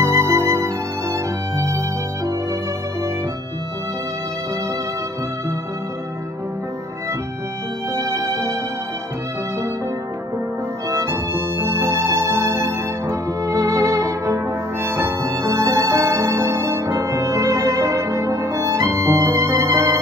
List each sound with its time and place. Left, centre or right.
0.0 s music: right
7.9 s music: right
10.9 s music: right